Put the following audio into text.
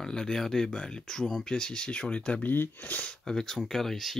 La DRD, elle est toujours en pièces ici sur l'établi, avec son cadre ici.